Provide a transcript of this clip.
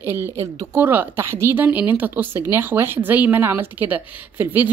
الدكوره تحديدا ان انت تقص جناح واحد زي ما أنا عملت كده في الفيديو.